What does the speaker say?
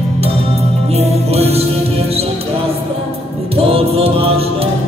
Niech błyśnie pierwsza gwiazda, by to, co ważne.